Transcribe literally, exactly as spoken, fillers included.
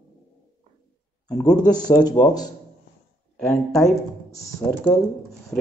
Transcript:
and go to the search box and type circle.